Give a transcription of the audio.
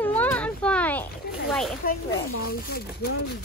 Want white.